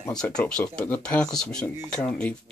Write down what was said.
Once that drops off, but the power consumption currently